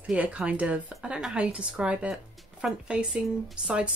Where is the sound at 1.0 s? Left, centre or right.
Centre.